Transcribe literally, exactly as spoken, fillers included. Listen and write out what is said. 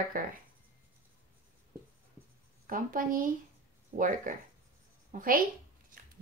Worker. Company worker. Okay?